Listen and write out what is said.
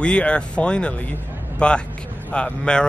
We are finally back at